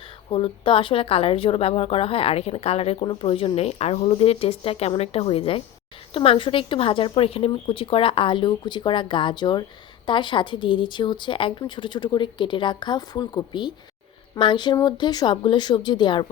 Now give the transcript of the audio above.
হলুদ তো আসলে কালারের জন্য ব্যবহার করা হয়, আর এখানে কালারের কোনো প্রয়োজন নেই, আর হলুদের টেস্টটা কেমন একটা হয়ে যায়। তো মাংসটা একটু ভাজার পর এখানে আমি কুচি করা আলু, কুচি করা গাজর, তার সাথে দিয়ে দিচ্ছি হচ্ছে একদম ছোট ছোট করে কেটে রাখা ফুলকপি। মাংসের মধ্যে সবগুলো সবজি দেওয়ার